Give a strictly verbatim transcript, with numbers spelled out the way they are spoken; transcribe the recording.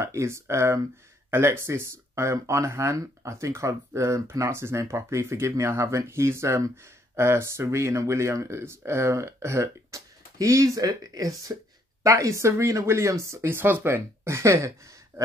Is um, Alexis um, Ohanian. I think I've um, pronounced his name properly. Forgive me, I haven't. He's um, uh, Serena Williams. Uh, uh, he's uh, is, that is Serena Williams, his husband.